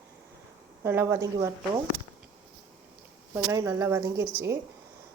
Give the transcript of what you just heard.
நல்லா வதங்கி வரட்டும். வெங்காயம் நல்லா வதங்கிருச்சு.